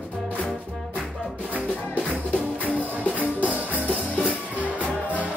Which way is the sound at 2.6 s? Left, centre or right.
Right.